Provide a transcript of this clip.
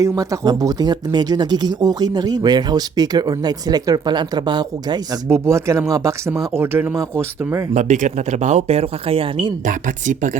Yung mata ko. Mabuti nga't medyo nagiging okay na rin. Warehouse picker or night selector pala ang trabaho ko, guys. Nagbubuhat ka ng mga box ng mga order ng mga customer. Mabigat na trabaho pero kakayanin. Dapat sipag.